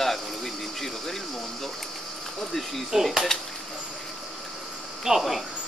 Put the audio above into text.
Quindi in giro per il mondo, ho deciso di... Copri.